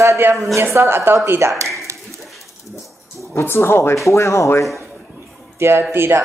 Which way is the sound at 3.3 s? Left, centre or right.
Left.